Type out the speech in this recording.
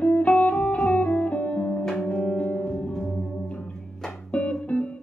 (no speech)